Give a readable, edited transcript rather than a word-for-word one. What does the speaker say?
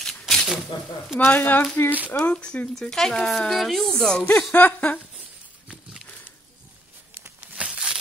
Mara viert ook Sinterklaas. Kijk een fleurieldoos.